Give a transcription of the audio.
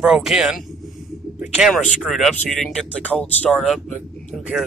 Broke in. The camera screwed up, so you didn't get the cold start up, but who cares?